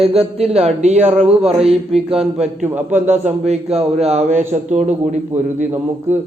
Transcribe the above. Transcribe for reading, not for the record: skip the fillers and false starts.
വേഗത്തിൽ അടിയറവ് പറയിപ്പിക്കാൻ പറ്റും. അപ്പോൾ എന്താ സംഭവിക്കുക? ഒരു ആവേശത്തോടു കൂടി പൊരുതി നമുക്ക്.